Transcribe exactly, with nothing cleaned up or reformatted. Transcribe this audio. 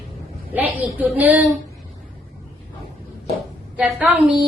และอีกจุดหนึ่ง จะต้องมี